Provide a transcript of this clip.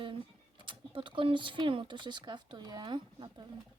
Pod koniec filmu to się skraftuje, na pewno.